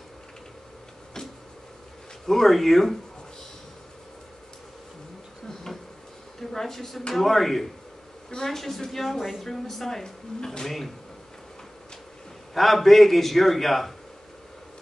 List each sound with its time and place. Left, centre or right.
2.2 s a woman's voice: centre
6.5 s a woman's voice: centre
12.5 s a woman's voice: centre